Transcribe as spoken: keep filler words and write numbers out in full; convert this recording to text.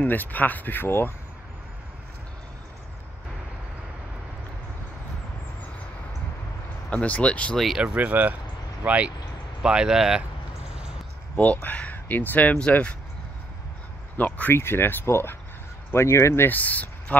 This path before, and there's literally a river right by there. But in terms of not creepiness, but when you're in this part